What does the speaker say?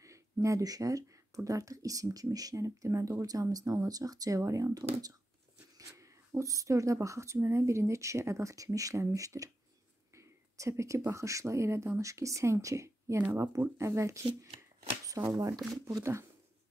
Nə düşər? Burada artıq isim kimi işlənib. Deməli, doğru cavabımız nə olacaq? C variantı olacaq. 34-ə baxaq. Cümlələrin birində kişi ədat kimi işlənmişdir. Çəpəki baxışla elə danış ki, sən ki. Yenə bax, bu əvvəlki sual vardı burada.